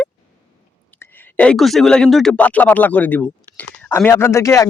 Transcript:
এই কুচিগুলো কিন্তু একটু পাতলা পাতলা করে দিব। আমি আপনাদেরকে।